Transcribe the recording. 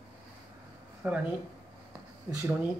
さらに後ろに。